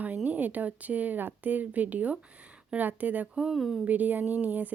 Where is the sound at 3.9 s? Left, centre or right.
Right.